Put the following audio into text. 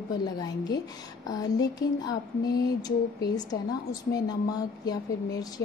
ऊपर लगाएंगे। लेकिन आपने जो पेस्ट है ना उसमें नमक या फिर मिर्च।